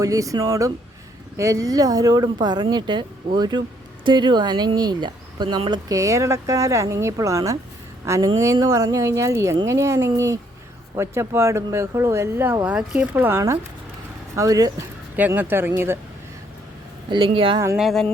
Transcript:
പോലീസിനോടും എല്ലാവരോടും പറഞ്ഞിട്ട് ഒരുത്തരും അനങ്ങിയില്ല. ഇപ്പം നമ്മൾ കേരളക്കാരനങ്ങിയപ്പോഴാണ്, അനങ്ങിയെന്ന് പറഞ്ഞു കഴിഞ്ഞാൽ എങ്ങനെ അനങ്ങി, ഒച്ചപ്പാടും ബഹളവും എല്ലാം ആക്കിയപ്പോഴാണ് അവർ രംഗത്തിറങ്ങിയത്. അല്ലെങ്കിൽ ആ അന്നേ തന്നെ.